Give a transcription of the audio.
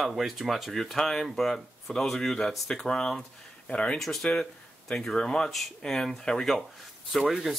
Not waste too much of your time, but for those of you that stick around and are interested, thank you very much, and here we go. So as you can